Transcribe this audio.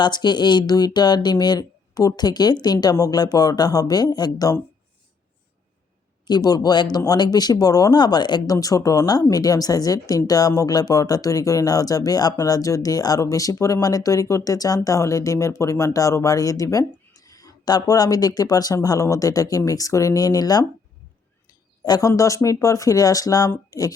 আজকে এই দুইটা ডিমের পুর থেকে তিনটা মোগলাই পরোটা হবে। একদম কি বলবো, একদম অনেক বেশি বড়ও না, আবার একদম ছোটও না, মিডিয়াম সাইজের তিনটা মোগলাই পরোটা তৈরি করে নেওয়া যাবে। আপনারা যদি আরও বেশি পরিমাণে তৈরি করতে চান তাহলে ডিমের পরিমাণটা আরও বাড়িয়ে দিবেন। তারপর আমি দেখতে পাচ্ছেন ভালো মতো এটাকে মিক্স করে নিয়ে নিলাম। এখন 10 মিনিট পর ফিরে আসলাম।